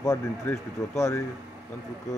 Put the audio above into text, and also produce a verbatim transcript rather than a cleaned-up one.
Din trei pe trotuare, pentru că